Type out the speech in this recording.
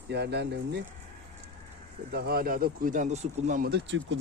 Yerler nemli. Daha hala da kuyudan da su kullanmadık. Çünkü